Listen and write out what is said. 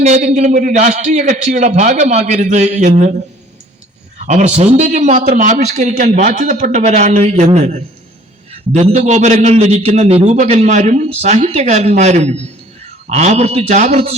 ഏതെങ്കിലും ഒരു രാഷ്ട്രീയ കക്ഷിയുടെ ഭാഗമാകരുത് എന്ന്, അവർ സൗന്ദര്യം മാത്രം ആവിഷ്കരിക്കാൻ ബാധ്യതപ്പെട്ടവരാണ് എന്ന് ദന്തഗോപുരങ്ങളിലിരിക്കുന്ന നിരൂപകന്മാരും സാഹിത്യകാരന്മാരും ആവർത്തിച്ചാവർത്തിച്ച്.